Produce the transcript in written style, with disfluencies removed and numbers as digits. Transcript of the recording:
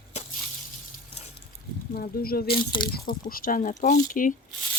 Ma dużo więcej już popuszczane pąki.